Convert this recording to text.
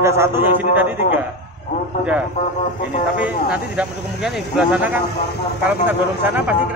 Ada satu, yang sini tadi tiga. Udah. Ini tapi nanti tidak menutup kemungkinan yang sebelah sana kan kalau kita dorong sana pasti.